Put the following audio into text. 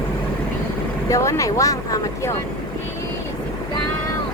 เดี๋ยววันไหนว่างพามาเที่ยว วันที่19